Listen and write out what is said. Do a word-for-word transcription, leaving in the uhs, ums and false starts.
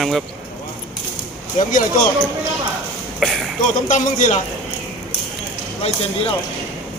ามครับ เสียงที่ละโจ้ โจ้ตั้มตั้มมึงทีละ ไล่เส้นดีแล้ว